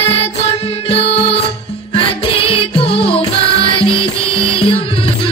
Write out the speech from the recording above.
കൊണ്ടു അദ്രികുമാരിനിയും.